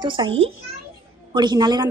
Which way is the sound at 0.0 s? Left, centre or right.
Centre.